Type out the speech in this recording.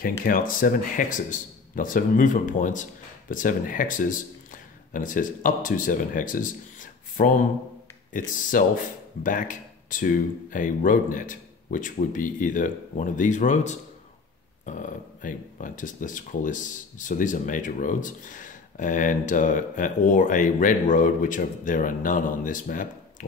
Can count 7 hexes, not 7 movement points, but 7 hexes, and it says up to 7 hexes, from itself back to a roadnet, which would be either one of these roads, let's call this, so these are major roads, and or a red road, which there are none on this map.